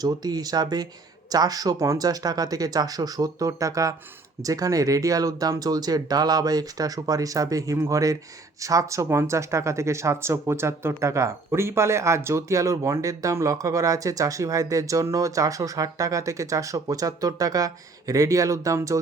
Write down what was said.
জ্যোতি হিসাবে 450 টাকা থেকে 470 টাকা, যেখানে রেডি আলুর দাম চলছে ডালা বা এক্সট্রা সুপার হিসাবে হিমঘরের 750 টাকা থেকে 775 টাকা। হরিপালে আজ জ্যোতি আলুর বন্ডের দাম লক্ষ্য করা আছে চাষি ভাইদের জন্য 460 টাকা থেকে 475 টাকা। রেডি আলুর দাম চলছে।